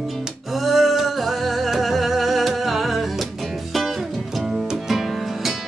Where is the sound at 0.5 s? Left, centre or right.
Centre.